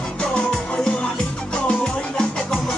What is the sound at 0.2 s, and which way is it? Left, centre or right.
Music, centre.